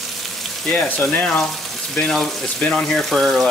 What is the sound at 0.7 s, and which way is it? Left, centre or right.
Speech, left.